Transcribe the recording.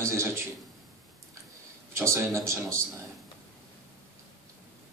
Mezi řeči. V čase je nepřenosné.